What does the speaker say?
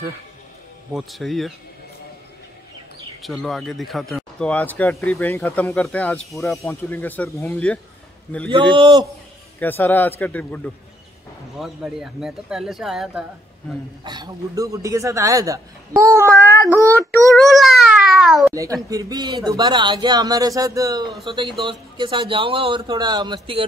बहुत सही है। चलो आगे दिखाते हैं। तो आज का ट्रिप यहीं ख़त्म करते हैं। आज पूरा पंचलिंगेश्वर घूम लिए, नीलगिरी। कैसा रहा आज का ट्रिप गुड्डू? बहुत बढ़िया। मैं तो पहले से आया था, गुड्डू गुड्डी के साथ आया था, लेकिन फिर भी दोबारा आ गया हमारे साथ। सोचा कि दोस्त के साथ जाऊंगा और थोड़ा मस्ती कर।